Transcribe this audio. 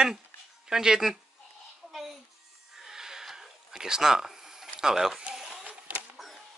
Come on, Jaden. I guess not. Oh well.